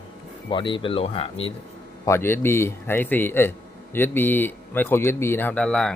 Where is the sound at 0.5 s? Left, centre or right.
Centre.